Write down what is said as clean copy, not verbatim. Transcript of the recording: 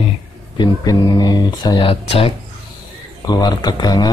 Pin-pin ini saya cek keluar tegangan.